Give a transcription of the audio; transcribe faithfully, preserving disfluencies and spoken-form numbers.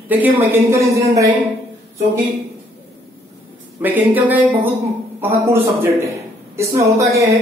देखिए, mechanical engineering drawing जो कि मैकेनिकल का एक बहुत महत्वपूर्ण सब्जेक्ट है। इसमें होता क्या है?